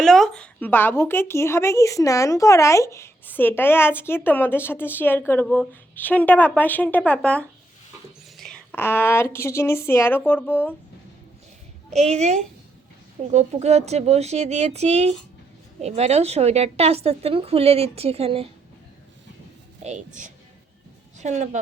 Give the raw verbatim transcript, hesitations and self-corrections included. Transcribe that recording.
চলো বাবুকে কীভাবে কি স্নান করাই সেটাই আজকে তোমাদের সাথে শেয়ার করব। শোনটা পাপা, শোনটা পাপা, আর কিছু জিনিস শেয়ারও করব। এই যে গপুকে হচ্ছে বসিয়ে দিয়েছি, এবারেও সোয়েটারটা আস্তে আস্তে আমি খুলে দিচ্ছি এখানে। এই যে সোনা।